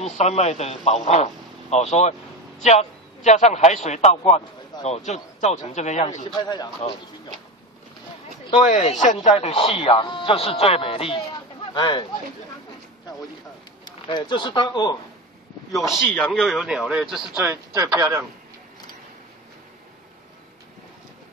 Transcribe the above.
山脉的保护，哦，说加上海水倒灌，哦，就造成这个样子。哦，对，现在的夕阳就是最美丽，哎，哎，这是它哦，有夕阳又有鸟类，这是最最漂亮。